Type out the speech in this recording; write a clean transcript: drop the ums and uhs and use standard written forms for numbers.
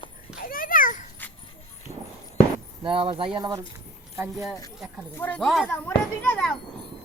না আবার যাইয়া আবার কান্দিয়া একখানে। মোরে দুইটা দাও, মোরে দুইটা দাও।